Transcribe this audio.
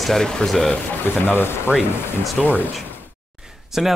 Static Preserve, with another 3 in storage. So now